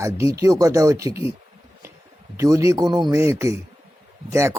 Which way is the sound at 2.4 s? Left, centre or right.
Centre.